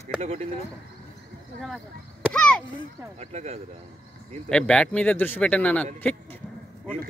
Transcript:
ఎట్లా కొట్టింది నువ్వు? అట్లా కాదురా. ఏ బ్యాట్ మీద దృష్టి పెట్టండి నాన్న. కిక్.